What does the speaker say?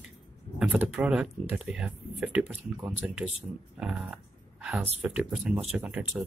And for the product that we have 50% concentration, has 50% moisture content, so